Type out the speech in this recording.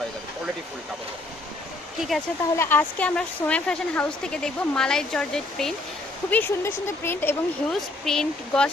হয়ে যাবে, quality full কাপড় হবে। ঠিক আছে, তাহলে আজকে আমরা সোমা ফ্যাশন হাউস থেকে দেখব মালাই জর্জেট প্রিন্ট। খুবই সুন্দর সুন্দর প্রিন্ট এবং হিউজ প্রিন্ট গজ।